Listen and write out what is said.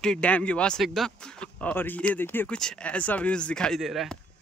Dam के पास एकदम। और ये देखिए कुछ ऐसा व्यूज दिखाई दे रहा है।